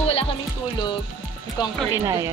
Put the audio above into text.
Wala kaming tulog. We conquered. Kinaya.